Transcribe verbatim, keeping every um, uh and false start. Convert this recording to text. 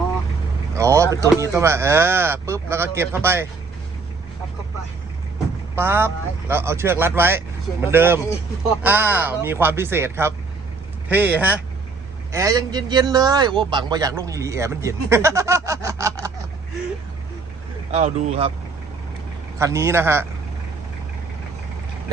อ๋อ เป็นตัวนี้เข้ามาเออปุ๊บ แล้วก็เก็บเข้าไป ครับเข้าไป ปั๊บ แล้วเอาเชือกรัดไว้ เหมือนเดิม อ้าว มีความพิเศษครับ เท่ฮะ แอร์ยังเย็นๆเลย โอ้บังบ่อยากลงอีหลีแอร์มันเย็น อ้าวดูครับ คันนี้นะฮะ